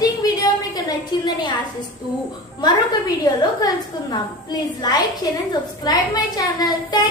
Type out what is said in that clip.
ఈ వీడియో మీకు నచ్చిందని ఆశిస్తూ మరొక వీడియోలో కలుసుకుందాం. Please like, share and subscribe my channel.